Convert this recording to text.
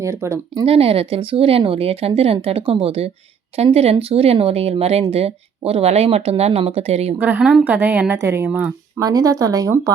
ஏற்படும். இந்த நேரத்தில் சூரியன் ஒளியை சந்திரன் தடுக்கும்போது சந்திரன் சூரியன் ஒளியில் மறைந்து ஒரு வலை மட்டும்தான் நமக்கு தெரியும். கிரகணம் கதை என்ன தெரியுமா? மனித தலையும்.